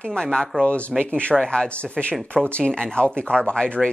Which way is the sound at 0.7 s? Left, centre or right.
Left.